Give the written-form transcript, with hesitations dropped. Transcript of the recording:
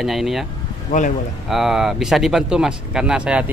Ini ya. Boleh, boleh. Bisa dibantu Mas, karena saya